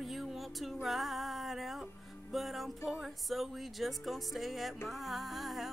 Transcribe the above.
You want to ride out, but I'm poor, so we just gon' stay at my house.